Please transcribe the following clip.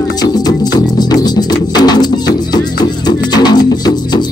(no speech)